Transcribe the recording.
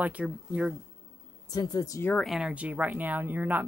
Like you're since it's your energy right now and you're not